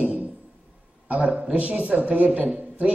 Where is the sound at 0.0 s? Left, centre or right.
Right.